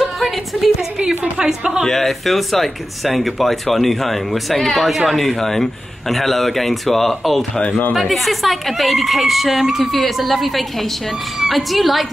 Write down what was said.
Disappointed to leave this beautiful place behind. Yeah, it feels like saying goodbye to our new home. We're saying goodbye to our new home and hello again to our old home, aren't we? But this is like a babycation. We can view it as a lovely vacation. I do like